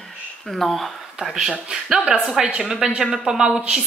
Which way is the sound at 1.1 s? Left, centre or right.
Centre.